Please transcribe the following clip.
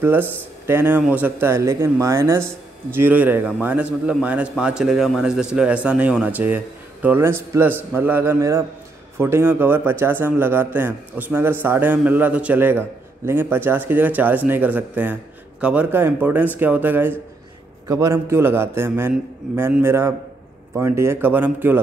+10 mm हो सकता है, लेकिन -0 ही रहेगा। माइनस मतलब -5 चलेगा, -10 चलेगा, ऐसा नहीं होना चाहिए। टॉलरेंस प्लस मतलब अगर मेरा फुटिंग का कवर 50 mm लगाते हैं, उसमें अगर 60 mm मिल रहा तो चलेगा, लेकिन 50 की जगह 40 नहीं कर सकते हैं। कवर का इम्पोर्टेंस क्या होता है गाइस, कवर हम क्यों लगाते हैं, मेन मेरा पॉइंट ये है, कवर हम क्यों लगाते हैं।